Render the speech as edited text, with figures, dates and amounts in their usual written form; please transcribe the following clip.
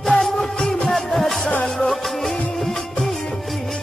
تینوں کی میں دساں لوکی کی کی۔